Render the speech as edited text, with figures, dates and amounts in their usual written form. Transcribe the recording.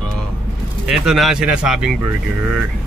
Oh. Ito na ang sinasabing burger.